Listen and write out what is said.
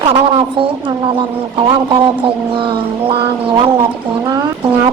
கடகராசி நண்பர்களே, நீங்கள் இப்போ வேலை தேடிட்டு இருக்கீங்க, இல்லை நீங்கள் வேலையில் இருக்கீங்கன்னா நீங்கள்.